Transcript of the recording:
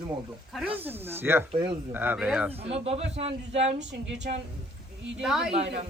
Oldu. Kara üzüm mü? Siyah. Beyaz üzüm. Ha, beyaz. Ama baba sen düzelmişsin. Geçen iyi değildin Daha iyi. bayram.